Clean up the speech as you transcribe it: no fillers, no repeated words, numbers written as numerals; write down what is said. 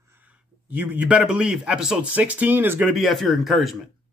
You better believe episode 16 is going to be at your encouragement.